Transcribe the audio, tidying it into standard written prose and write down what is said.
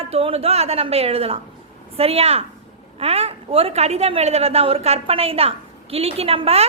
தோணுதோ அதை நம்ம எழுதலாம். சரியா? ஒரு கடிதம் எழுதுறது தான், ஒரு கற்பனை தான். கிளிக்கு நம்ம.